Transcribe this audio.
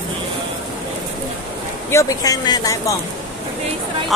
យកពីខាងណាដែរបង?